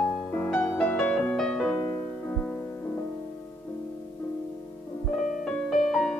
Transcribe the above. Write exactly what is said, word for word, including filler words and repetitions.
(no speech)